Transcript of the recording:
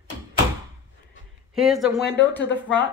Here's the window to the front.